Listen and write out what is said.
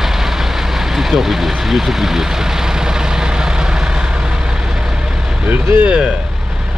TikTok videosu, YouTube videosu. Nerede?